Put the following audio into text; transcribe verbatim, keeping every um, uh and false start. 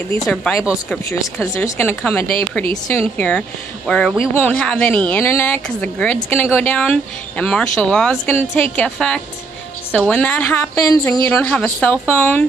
These are Bible scriptures because there's gonna come a day pretty soon here where we won't have any internet because the grid's gonna go down and martial law is gonna take effect. So when that happens and you don't have a cell phone,